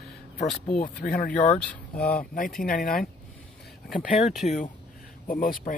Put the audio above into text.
For a spool of 300 yards, $19.99, compared to what most brands.